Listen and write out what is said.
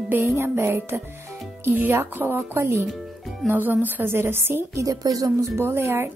Bem aberta e já coloco ali. Nós vamos fazer assim e depois vamos bolear.